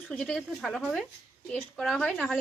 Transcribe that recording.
সুজিটা যাতে ভালোভাবে পেস্ট করা হয়, নাহলে।